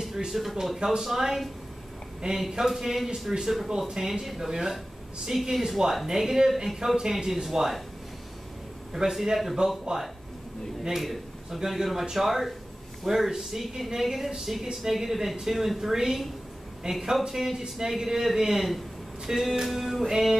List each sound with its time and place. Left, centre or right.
0.3 s speech: centre
2.5 s speech: centre
9.1 s speech: centre
9.9 s a man's voice: centre